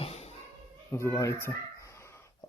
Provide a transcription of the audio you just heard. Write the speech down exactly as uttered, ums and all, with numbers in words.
Називається.